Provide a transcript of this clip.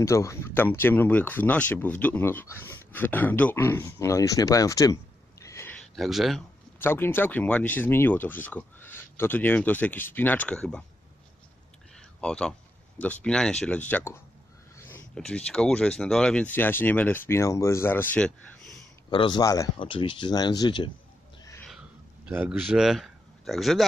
To tam ciemno było, jak w nosie, był w dół, no, no już nie powiem w czym. Także całkiem, całkiem ładnie się zmieniło to wszystko. To tu nie wiem, to jest jakaś wspinaczka chyba. O to, do wspinania się dla dzieciaków. Oczywiście kałuża jest na dole, więc ja się nie będę wspinał, bo zaraz się rozwalę, oczywiście znając życie. Także.